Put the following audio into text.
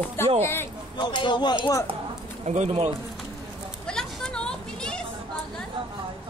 Yo, Yo, what? I'm going to mall. Walang tunog, bilis! Bagal.